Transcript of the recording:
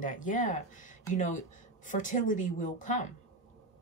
That, yeah, you know, fertility will come.